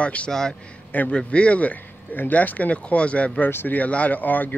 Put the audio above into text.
Side and reveal it. And that's going to cause adversity, a lot of arguing.